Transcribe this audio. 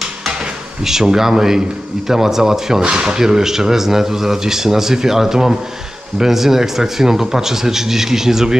I ściągamy i temat załatwiony. To papieru jeszcze wezmę, tu zaraz gdzieś sobie nasypię, ale tu mam benzynę ekstrakcyjną, popatrzę sobie, czy gdzieś kiedyś nie zrobiłem.